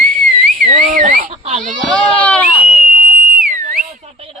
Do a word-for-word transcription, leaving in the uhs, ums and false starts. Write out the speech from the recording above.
அந்த பக்கம் போனா சட்டை.